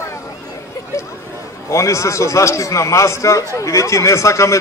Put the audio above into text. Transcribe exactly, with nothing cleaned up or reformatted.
Они се со заштитна маска, бидејќи не сакаме.